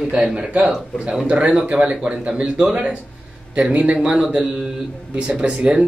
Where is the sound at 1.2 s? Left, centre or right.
Right.